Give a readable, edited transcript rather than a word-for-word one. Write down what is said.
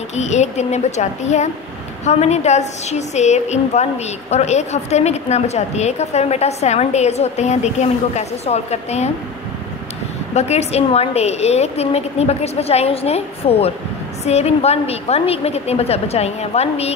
की एक दिन में बचाती है। How many does she save in one week? और एक हफ्ते में कितना बचाती है? एक हफ्ते में बेटा 7 डेज़ होते हैं। देखिए हम इनको कैसे सॉल्व करते हैं। Buckets in one day, एक दिन में कितनी बकेट्स बचाई उसने? 4। Save in one week, one week में कितनी बचाई हैं? One week.